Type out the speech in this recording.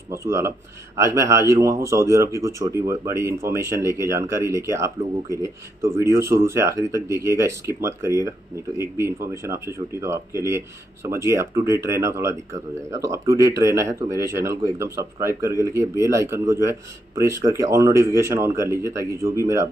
मसूद आलम। आज मैं हाजिर हुआ हूँ सऊदी अरब की कुछ छोटी बड़ी इन्फॉर्मेशन लेके, जानकारी लेके आप लोगों के लिए। तो वीडियो शुरू से आखिरी तक देखिएगा, स्किप मत करिएगा, नहीं तो एक भी इन्फॉर्मेशन आपसे छोटी तो आपके लिए समझिए up to date रहना थोड़ा दिक्कत हो जाएगा। तो up to date रहना है तो मेरे चैनल को एकदम सब्सक्राइब करके लिखिए, बेल आइकन को जो है प्रेस करके all notification on कर लीजिए, ताकि जो भी मेरा।